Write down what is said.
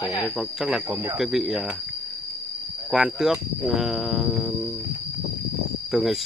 Cổ đây chắc là của một cái vị quan tước từ ngày.